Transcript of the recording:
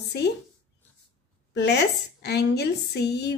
Plus angle